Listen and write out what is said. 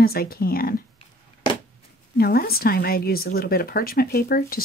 As I can. Now last time I had used a little bit of parchment paper to